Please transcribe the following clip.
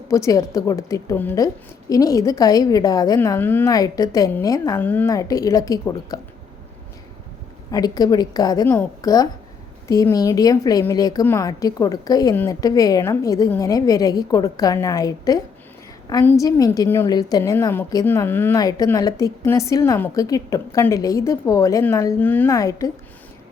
ഉപ്പ് ചേർത്ത് കൊടുത്തിട്ടുണ്ട്. ഇനി ഇത് കൈവിടാതെ നന്നായിട്ട് തന്നെ നന്നായിട്ട് ഇളക്കി കൊടുക്കാം. അടിക്ക് പിടിക്കാതെ നോക്കുക. തീ മീഡിയം ഫ്ലെയിമിലേക്ക് മാറ്റി കൊടുക്കുക. എന്നിട്ട് വേണം ഇത് ഇങ്ങനെ വിരകി കൊടുക്കാനായിട്ട്. 5 മിനിറ്റിനുള്ളിൽ തന്നെ നമുക്കിത് നന്നായിട്ട് നല്ല തിക്നെസ്സിൽ നമുക്ക് കിട്ടും. കണ്ടില്ലേ, ഇതുപോലെ നന്നായിട്ട്.